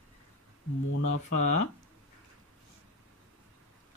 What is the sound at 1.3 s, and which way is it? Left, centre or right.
Speech, left.